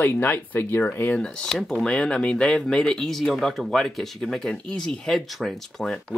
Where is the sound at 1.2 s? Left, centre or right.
Centre.